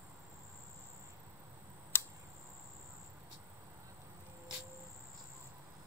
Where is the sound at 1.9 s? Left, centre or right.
Left.